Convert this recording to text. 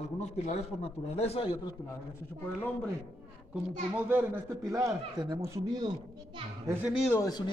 Algunos pilares por naturaleza y otros pilares hechos por el hombre. Como podemos ver en este pilar tenemos un nido. Ese nido es un